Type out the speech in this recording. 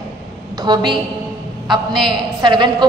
धोबी अपने सर्वेंट को।